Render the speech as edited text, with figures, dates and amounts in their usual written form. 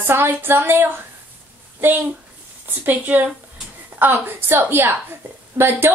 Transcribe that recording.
Sonic thumbnail thing, picture. So yeah, but don't.